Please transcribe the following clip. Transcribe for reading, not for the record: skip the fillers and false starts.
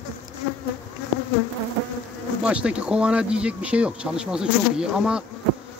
Baştaki kovana diyecek bir şey yok. Çalışması çok iyi ama